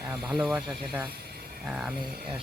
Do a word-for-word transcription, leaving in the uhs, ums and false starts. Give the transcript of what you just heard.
ভালোবাসা সেটা আমি।